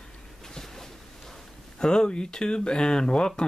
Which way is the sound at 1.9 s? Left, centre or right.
Left.